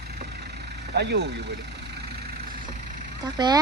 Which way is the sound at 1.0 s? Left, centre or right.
Right.